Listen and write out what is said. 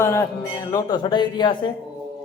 ભોળાનાથને લોટો ચડાવી રહ્યા છે.